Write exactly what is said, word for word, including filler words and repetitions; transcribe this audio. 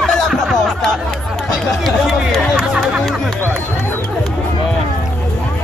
Bella proposta.